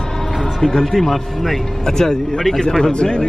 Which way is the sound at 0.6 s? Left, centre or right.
Centre.